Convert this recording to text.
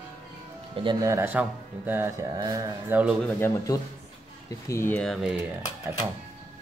Bệnh nhân đã xong, chúng ta sẽ giao lưu với bệnh nhân một chút trước khi về Hải Phòng.